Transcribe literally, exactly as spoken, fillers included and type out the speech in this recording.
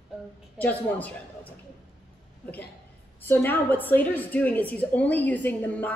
Okay. Just one strand, though, it's okay. Okay. So now what Slater's doing is he's only using the